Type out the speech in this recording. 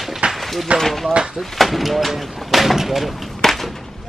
Good while it lasted. Right down to got it.